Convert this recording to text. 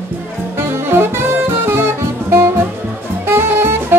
(no speech)